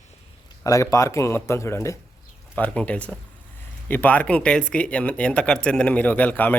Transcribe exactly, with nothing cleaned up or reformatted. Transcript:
అలాగే పార్కింగ్ మొత్తం చూడండి, పార్కింగ్ టైల్స్. ఈ పార్కింగ్ టైల్స్కి ఎంత ఖర్చు అయిందని మీరు ఒకవేళ కామెంట్.